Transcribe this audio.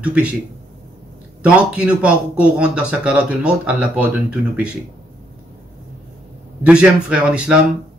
Tou pese. Tan ki nou pa ankor rant dan sakaratul mawt, Allah pardonn tou nou pese. Deziem, frer an Islam,